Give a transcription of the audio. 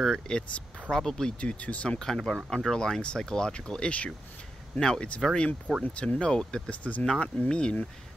It's probably due to some kind of an underlying psychological issue. Now, it's very important to note that this does not mean